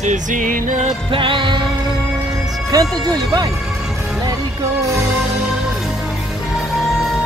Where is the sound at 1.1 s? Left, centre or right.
Right.